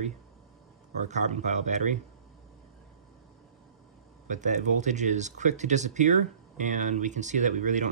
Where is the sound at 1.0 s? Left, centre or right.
Centre.